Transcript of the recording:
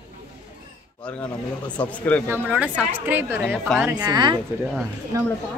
பாருங்க, நம்மளோட சப்ஸ்கிரைபர் பாருங்க. சரியா? நம்மள.